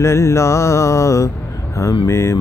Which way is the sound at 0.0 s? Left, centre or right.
Left.